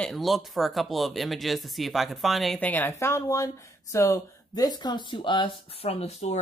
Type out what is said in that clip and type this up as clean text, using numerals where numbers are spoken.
And looked for a couple of images to see if I could find anything, and I found one. So this comes to us from the store.